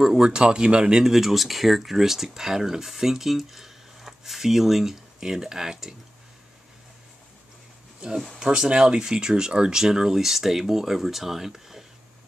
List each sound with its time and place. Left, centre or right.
0.0 s speech: centre
1.0 s speech: centre
8.4 s speech: centre